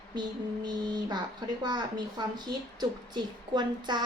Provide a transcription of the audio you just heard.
มีแบบเขาเรียกว่ามีความคิดจุกจิกกวนใจ